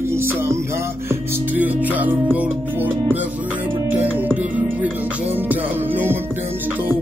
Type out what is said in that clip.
Somehow, still try to roll it for the best of everything. Do the reason sometimes I know my damn soul.